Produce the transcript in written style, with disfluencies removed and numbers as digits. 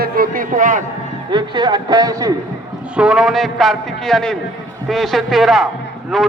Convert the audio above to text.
Jyoti Suhas 188, Sonawane Kartiki Anil 313.